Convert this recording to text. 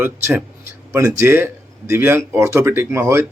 છે. પણ જે દિવ્યાંગ ઓર્થોપેડિકમાં હોય.